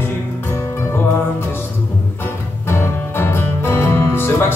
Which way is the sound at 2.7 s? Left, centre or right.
Left.